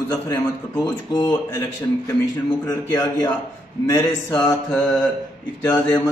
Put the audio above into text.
मुज़फ़्फ़र अहमद कटोच को election commissioner मुकर्रर किया गया। मेरे साथ इम्तियाज़ अहमद।